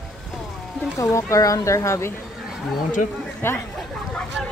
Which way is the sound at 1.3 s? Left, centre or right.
Left.